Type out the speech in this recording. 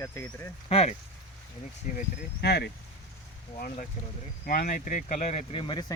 ಹೆಚ್ಚಾಗೈತ್ರಿ. ಹಾಂ ರೀ. ಎನಿಕ್ ಸಿಗೈತ್ರಿ. ಹಾಂ ರೀ. ವಾಣದಾಗ ಚಲೋ ಐತ್ರಿ. ವಾಣ ಐತ್ರಿ, ಕಲರ್ ಐತ್ರಿ, ಮರಿ.